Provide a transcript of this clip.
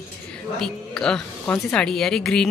कौन सी साड़ी है यार ये, ग्रीन।